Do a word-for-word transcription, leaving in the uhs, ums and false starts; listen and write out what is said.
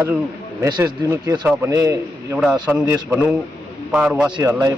आज मेसेज दिनु के छ भने एउटा सन्देश भनौँ पहाडवासीहरूलाई।